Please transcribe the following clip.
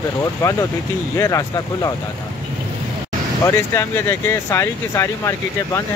Road बंद होती थी, ये रास्ता खुला होता था। और इस टाइम ये देखिए सारी की सारी मार्केटें बंद हैं।